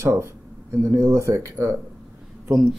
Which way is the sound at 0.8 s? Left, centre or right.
Right.